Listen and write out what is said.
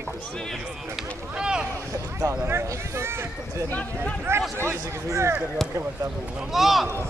Da. Sjećaš se kad smo igrali kariokama tamo u Londonu.